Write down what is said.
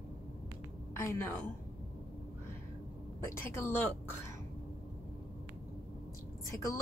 I know. But take a look. Take a look.